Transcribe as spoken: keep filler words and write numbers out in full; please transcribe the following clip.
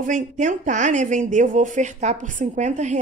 Vou tentar, né, vender, eu vou ofertar por cinquenta reais.